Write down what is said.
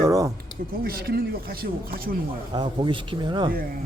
거기 시키면 이거 같이 오는 거야. 아, 고기 시키면은? 예.